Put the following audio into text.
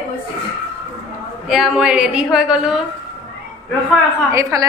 এয়া মই ৰেডি হৈ গ'লো। এইফালে।